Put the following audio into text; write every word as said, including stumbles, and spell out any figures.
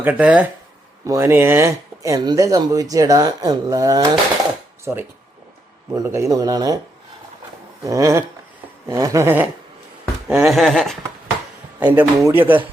നോക്കട്ടെ മോനെ, എന്താ സംഭവിച്ചേടാ? അല്ല, സോറി, വീണ്ടും കൈ വീണാണ്. അതിന്റെ മൂടിയൊക്കെ.